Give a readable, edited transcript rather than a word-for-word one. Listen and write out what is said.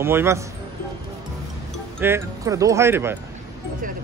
思います。これどう入れば？